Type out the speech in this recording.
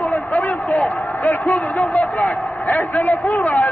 Lanzamiento del club de John Batrack. Es de locura.